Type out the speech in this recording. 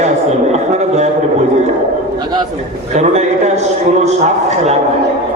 আছেন, আপনারা দয়া করে বই দিতে, কেননা এটা কোনো সাপ খেলা নয়।